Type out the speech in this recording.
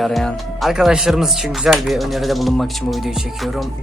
Arayan arkadaşlarımız için güzel bir öneride bulunmak için bu videoyu çekiyorum.